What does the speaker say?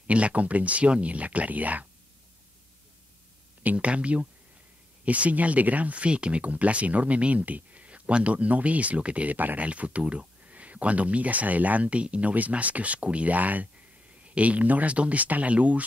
En la comprensión y en la claridad. En cambio, es señal de gran fe que me complace enormemente cuando no ves lo que te deparará el futuro, cuando miras adelante y no ves más que oscuridad e ignoras dónde está la luz.